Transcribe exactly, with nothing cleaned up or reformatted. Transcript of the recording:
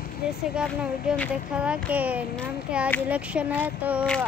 जैसे कि आपने वीडियो में देखा था कि नाम के आज इलेक्शन है, तो।